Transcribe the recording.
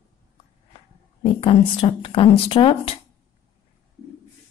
We construct.